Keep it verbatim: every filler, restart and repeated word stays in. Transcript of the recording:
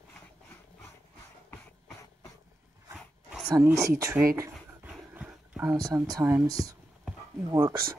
It's an easy trick and sometimes it works.